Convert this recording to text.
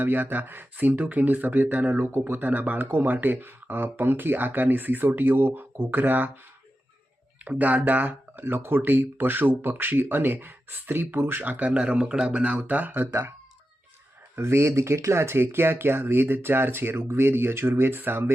હતા. સિંધુ ખીણની સભ્યતાના લોકો પોતાના બાળકો માટે પંખી આકારની સિસોટીઓ, ઘૂઘરા, ગાડા, લખોટી, પશુ, પક્ષી અને સ્ત્રી પુરુષ આકારના રમકડા બનાવતા હતા. વેદ કેટલા છે? ક્યાં ક્યાં? વેદ ચાર છે: ઋગ્વેદ, યજુર્વેદ, સામવેદ.